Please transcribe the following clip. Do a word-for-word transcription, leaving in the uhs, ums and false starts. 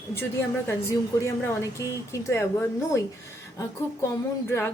যদি আমরা কনজিউম করি, আমরা অনেকেই কিন্তু অ্যাওয়ার নই। খুব কমন ড্রাগ।